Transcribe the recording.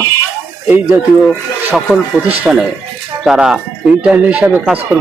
এই জাতীয় সকল প্রতিষ্ঠানে তারা ইন্টার্ন হিসাবে কাজ করবে।